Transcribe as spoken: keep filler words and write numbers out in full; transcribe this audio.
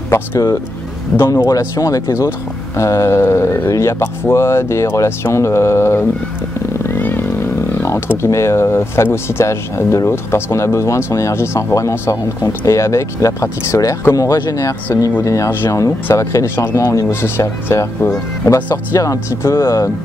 Parce que dans nos relations avec les autres, euh, il y a parfois des relations de, entre guillemets, euh, phagocytage de l'autre, parce qu'on a besoin de son énergie sans vraiment s'en rendre compte. Et avec la pratique solaire, comme on régénère ce niveau d'énergie en nous, ça va créer des changements au niveau social. C'est-à-dire qu'on va sortir un petit peu euh,